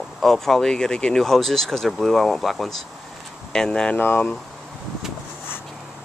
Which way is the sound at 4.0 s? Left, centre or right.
Left.